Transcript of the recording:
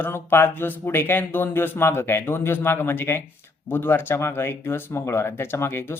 5 दिवस पुढे काय आणि 2 दिवस मागं काय? 2 दिवस मागं म्हणजे काय? बुधवारच्या मागं एक दिवस मंगळवार आणि त्याच्या मागे एक दिवस.